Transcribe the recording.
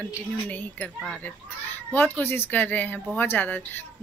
Continue नहीं कर पा रहे। बहुत कोशिश कर रहे हैं, बहुत ज़्यादा।